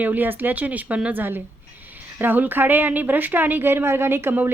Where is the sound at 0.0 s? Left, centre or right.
Right.